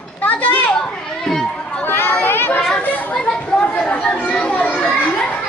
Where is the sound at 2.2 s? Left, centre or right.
Left.